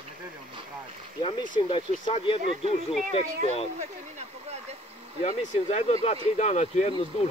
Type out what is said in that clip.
Ja mislim da ću sad jednu dužu tekstualnu. Ja mislim za jedno, dva, tri dana ću jednu dužu.